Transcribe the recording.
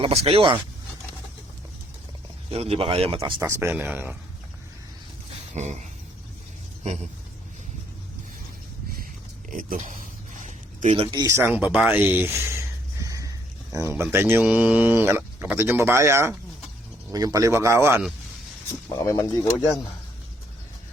Labas kayo ah. Pero hindi ba kaya mataas-taas pa yan eh. Ano. Ito. Ito yung nag-iisang babae. Bantayan niyo yung kapatid yung babae ah. Huwag yung paliwagawan. Baka may manligaw dyan.